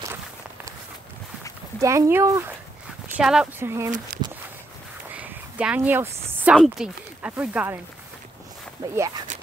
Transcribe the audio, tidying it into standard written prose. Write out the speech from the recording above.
Daniel, shout out to him. Daniel something. I forgot him. But yeah.